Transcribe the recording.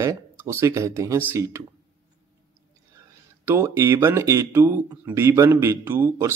है उसे कहते हैं C2। तो A1 A2 B1 B2 और